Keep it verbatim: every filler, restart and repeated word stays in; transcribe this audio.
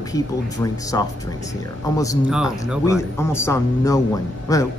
People drink soft drinks here. Almost Oh, nobody. We almost saw no one. Well,